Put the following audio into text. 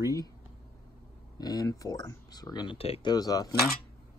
3, and 4. So we're going to take those off now.